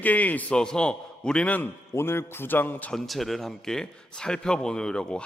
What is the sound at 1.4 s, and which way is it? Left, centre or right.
Speech, left.